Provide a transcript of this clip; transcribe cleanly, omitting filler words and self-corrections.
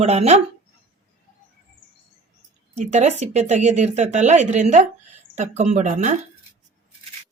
ಈ ಥರ ಸಿಪ್ಪೆ ತೆಗೆದಿರ್ತೈತಲ್ಲ, ಇದರಿಂದ ತಕ್ಕೊಂಬಿಡೋಣ.